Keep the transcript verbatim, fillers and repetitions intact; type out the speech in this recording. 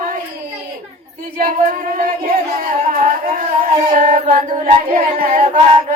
तिच्या बंधूला घेणं भाग, बंधूला घेणं भाग.